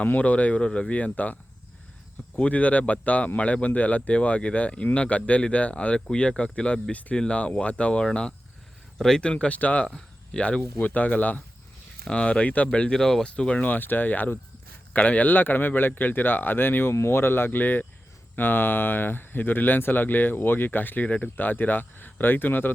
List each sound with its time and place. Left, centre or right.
0.0 s speech: left
2.5 s speech: left; by 9.2 s centre
9.2 s speech: left
9.8 s speech: centre
10.8 s speech: left
12.0 s speech: left
13.0 s speech: centre
13.2 s speech: left
13.7 s speech: left